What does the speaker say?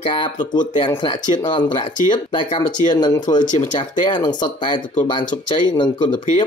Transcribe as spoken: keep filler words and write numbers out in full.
ការប្រកួតទាំងថ្នាក់ជាតិនិងអន្តរជាតិដែលកម្ពុជានឹងធ្វើជាម្ចាស់ផ្ទះនឹងសុទ្ធតែទទួលបានជោគជ័យនិងគុណភាព។